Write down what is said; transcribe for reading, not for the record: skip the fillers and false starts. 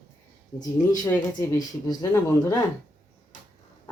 জিনিস হয়ে গেছে বেশি, বুঝলে না বন্ধুরা?